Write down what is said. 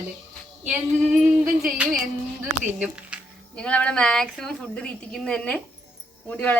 എന്തും ചെയ്യും, എന്തും തിന്നും. ഞങ്ങളവിടെ മാക്സിമം ഫുഡ് തീറ്റിക്കുന്നത് തന്നെ മുടി.